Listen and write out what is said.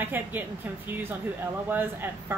I kept getting confused on who Ella was at